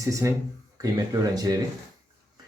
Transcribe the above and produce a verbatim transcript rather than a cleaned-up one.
Lisesi'nin kıymetli öğrencileri.